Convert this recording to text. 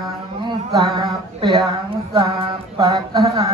ง สัพพัง สัพพะทา